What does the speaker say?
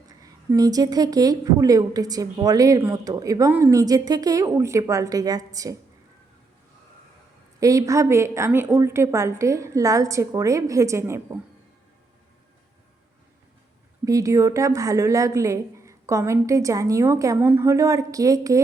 নিজে থেকেই ফুলে উঠেছে বলের মতো এবং নিজে থেকেই উল্টে পাল্টে যাচ্ছে। এইভাবে আমি উল্টে পাল্টে লালচে করে ভেজে নেব। ভিডিওটা ভালো লাগলে কমেন্টে জানিও কেমন হলো আর কে কে।